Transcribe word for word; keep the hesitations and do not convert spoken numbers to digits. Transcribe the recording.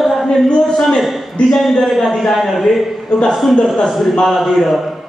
राख्ने नोट समेत डिजाइन गरेका डिजाइनरले एउटा सुन्दर तस्बिर माला दिएर।